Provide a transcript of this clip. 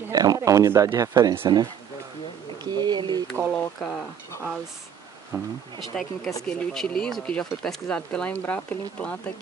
É a unidade de referência, né? Aqui ele coloca as técnicas que ele utiliza, que já foi pesquisado pela Embrapa, ele implanta aqui.